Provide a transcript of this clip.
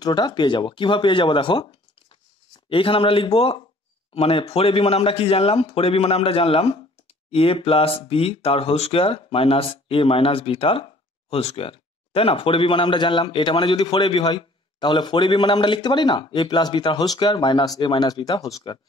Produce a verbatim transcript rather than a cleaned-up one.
সূত্রটা পেয়ে যাব। কীভাবে পেয়ে যাব দেখো, এইখানে আমরা লিখবো মানে four A B মানে আমরা কি জানলাম? Four A B মানে আমরা জানলাম এ প্লাস বি তার whole square minus A minus B তার হোল স্কোয়ার, তাই না? Four A B মানে আমরা জানলাম, এটা মানে যদি four A B হয় তাহলে four A B মানে আমরা লিখতে পারি না এ প্লাস বি তার whole square minus A minus B তার হোল স্কোয়ার।